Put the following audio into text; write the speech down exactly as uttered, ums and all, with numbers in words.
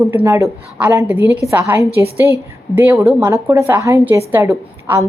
ఉంటున్నాడు. అలాంటి దీనికి సహాయం చేస్తే దేవుడు మనకు కూడా సహాయం చేస్తాడు.